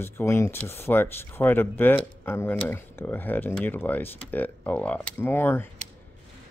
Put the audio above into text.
Is going to flex quite a bit. I'm going to go ahead and utilize it a lot more.